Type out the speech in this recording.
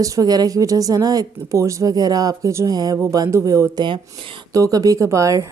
Dust वगैरह की वजह से ना पोर्स वगैरह आपके जो हैं वो बंद हुए होते हैं, तो कभी कभार।